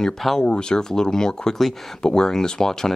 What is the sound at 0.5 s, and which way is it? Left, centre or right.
Speech, left.